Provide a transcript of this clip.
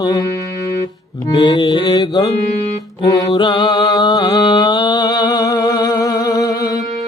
Begampura.